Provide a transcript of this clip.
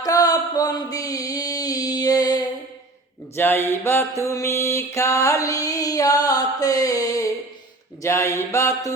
কাপন দিয়ে, যাইবা তুমি খালি হাতে, যাইবা।